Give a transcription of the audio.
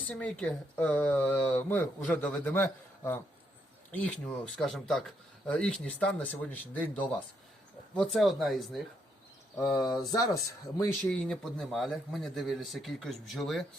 Сімейки ми вже доведемо їхню, скажімо так, їхній стан на сьогоднішній день до вас. Оце одна із них. Зараз ми ще її не піднімали, ми не дивилися кількість бджоли.